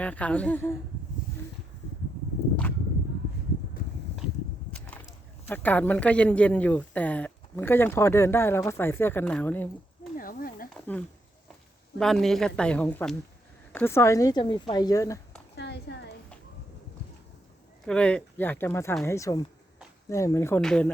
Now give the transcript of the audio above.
ขาวนี่ อากาศมันก็เย็นๆอยู่ แต่มันก็ยังพอเดินได้เราก็ใส่เสื้อกันหนาวนี่ ไม่หนาวมากนะ บ้านนี้ก็ไต่ของฝัน คือซอยนี้จะมีไฟเยอะนะ ใช่ใช่ ก็เลยอยากจะมาถ่ายให้ชมนี่เหมือนคนเดิน